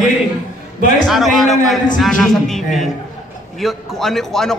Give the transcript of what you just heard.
Boys, antayin lang Araw-araw ka natin si na nasa Jean. TV. Ayan. Yun, kung ano.